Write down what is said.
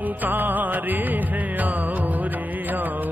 पुकारे हैं आओ रे आओ।